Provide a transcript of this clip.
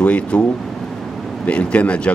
Way to the internal.